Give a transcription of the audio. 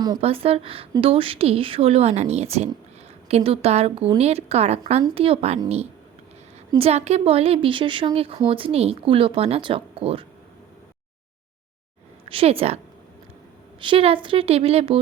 মোপাসাঁর দোষটি 16 আনা নিয়েছেন, কিন্তু তার গুণের কারাক্রান্তিও পাননি। যাকে বলে বিষের সঙ্গে খোঁজ নেই কুলোপনা চক্কর। সে যাক, সে রাত্রে টেবিলে।